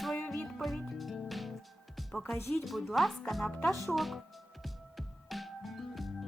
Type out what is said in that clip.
Свою відповідь. Покажіть, будь ласка, на пташок.